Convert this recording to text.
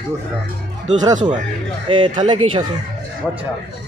दूसरा। दूसरा सूआ। ए थल्ले की शसू? अच्छा।